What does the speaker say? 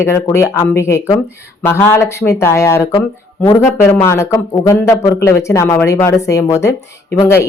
திகழக்கூடிய அம்பிகைக்கும் மகாலட்சுமி தாயாருக்கும் முருகப்பெருமானுக்கும் உகந்த பொருட்களை வச்சு நாம வழிபாடு செய்யும் போது இவங்க